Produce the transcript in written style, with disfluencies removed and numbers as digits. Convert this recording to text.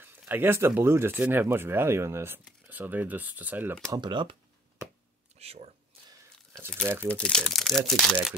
I guess the blue just didn't have much value in this, so they just decided to pump it up. Sure. That's exactly what they did. That's exactly.